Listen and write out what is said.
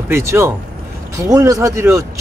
옆에 있죠? 두 번이나 사드려.